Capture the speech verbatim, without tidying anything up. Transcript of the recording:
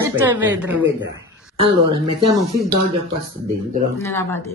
E vedrò. E vedrai. Allora, mettiamo un fil d'olio qua dentro. Nella padella.